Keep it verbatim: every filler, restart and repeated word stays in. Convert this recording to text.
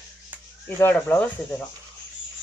இதோட ப்ளவுஸ் இதுதான்.